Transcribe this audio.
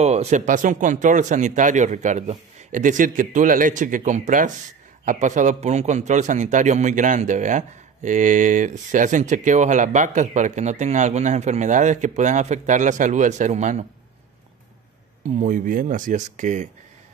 Se pasa un control sanitario, Ricardo. Es decir, que tú la leche que compras ha pasado por un control sanitario muy grande, ¿verdad? Se hacen chequeos a las vacas para que no tengan algunas enfermedades que puedan afectar la salud del ser humano. Muy bien, así es que.